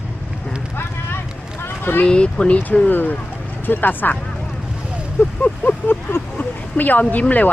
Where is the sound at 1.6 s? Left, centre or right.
Left.